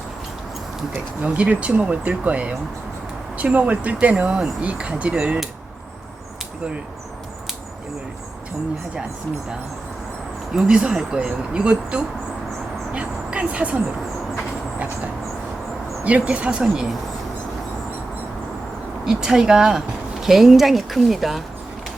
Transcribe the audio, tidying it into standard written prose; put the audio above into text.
그러니까 여기를 추목을 뜰 거예요. 추목을 뜰 때는 이 가지를 이걸 정리하지 않습니다. 여기서 할 거예요. 이것도 약간 사선으로, 약간 이렇게 사선이에요. 이 차이가 굉장히 큽니다.